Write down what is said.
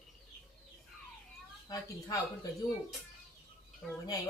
พากินข้าวเพิ่นก็อยู่ โตใหญ่